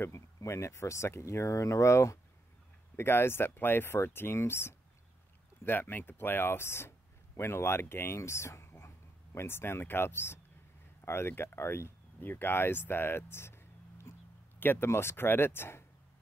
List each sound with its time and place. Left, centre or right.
0.0 s speech: left